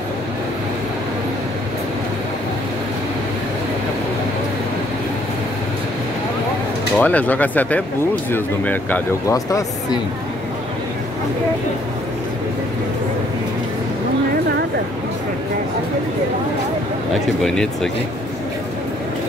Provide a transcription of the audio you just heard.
Olha, joga-se até búzios no mercado. Eu gosto assim. Não é nada. Olha que bonito isso aqui.